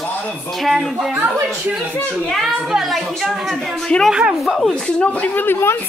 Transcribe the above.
Candidate. I would choose him, yeah, but like he don't have that much. He don't have votes because nobody really wants.